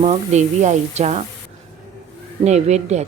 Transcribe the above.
मग देवी आईच्या नैवेद्याची.